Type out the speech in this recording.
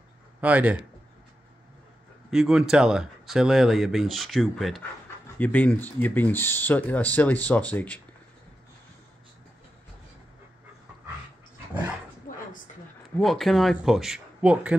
Heidi, you go and tell her. Say, Layla, you're being stupid. You're being a silly sausage. What else can I? What can I push? What can